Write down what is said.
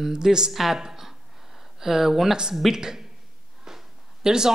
This app, 1xBet. There is